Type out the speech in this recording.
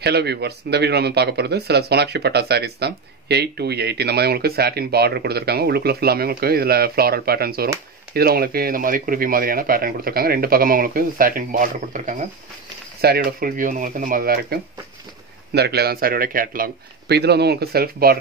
Hello viewers, இந்த video நம்ம பார்க்க போகிறது சில சோனாக்ஷி பட்டா சாரீஸ் தான். 828 இந்த மாதிரி உங்களுக்கு சாட்டின் பார்டர் கொடுத்துருக்காங்க. உள்ளுக்குள்ள ஃபுல்லாமே உங்களுக்கு இதில் ஃப்ளாரல் பேட்டர்ன்ஸ் வரும். இதில் உங்களுக்கு இந்த மாதிரி குருவி மாதிரியான பேட்டர்ன் கொடுத்துருக்காங்க. ரெண்டு பக்கமும் உங்களுக்கு சாட்டின் பார்டர் கொடுத்துருக்காங்க. சாரியோட ஃபுல் வியூ வந்து உங்களுக்கு இந்த மாதிரி தான் இருக்குது. இந்த இருக்குல்ல தான் சாரியோட கேட்லாக். இப்போ இதில் வந்து உங்களுக்கு செல்ஃப் பார்டர்.